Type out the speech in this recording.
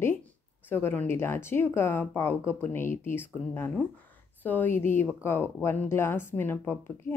So ఒక 2 ఇలాచి, ఒక పావు కప్పు నెయ్యి తీసుకున్నాను. సో ఇది ఒక 1 గ్లాస్ మినపప్పుకి.